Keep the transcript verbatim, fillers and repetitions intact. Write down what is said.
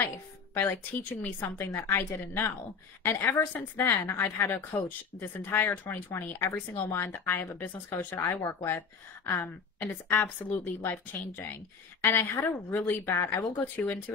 By like teaching me something that I didn't know. And ever since then, I've had a coach this entire twenty twenty. Every single month, I have a business coach that I work with. Um, and it's absolutely life-changing. And I had a really bad, I won't go too into